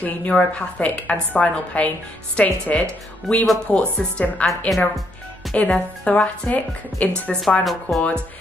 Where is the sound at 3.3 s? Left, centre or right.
Centre.